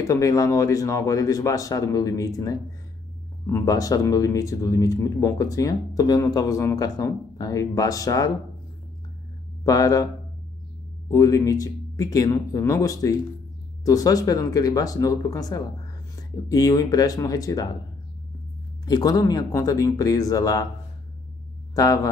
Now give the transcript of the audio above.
Também lá no original agora eles baixaram o meu limite, né? Baixaram o meu limite do limite muito bom que eu tinha. Também eu não estava usando o cartão. Aí baixaram para o limite pequeno. Eu não gostei. Tô só esperando que ele baixe de novo para eu cancelar. E o empréstimo retirado. E quando a minha conta de empresa lá estava